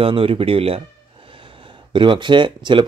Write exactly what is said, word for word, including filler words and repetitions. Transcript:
ഒരു പിടിയില്ല. ഒരു പക്ഷേ ചിലപ്പോൾ.